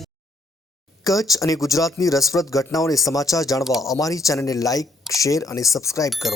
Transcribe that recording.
કચ્છ અને ગુજરાતની રસપ્રદ ઘટનાઓને સમાચાર જાણવા અમારી ચેનલને લાઇક, શેર અને સબસ્ક્રાઇબ કરો.